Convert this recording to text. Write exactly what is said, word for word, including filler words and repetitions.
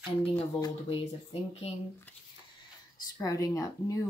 Ending of old ways of thinking, sprouting up new